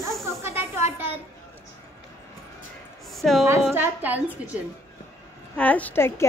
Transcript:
Coconut water. So #KarensKitchen. Hashtag.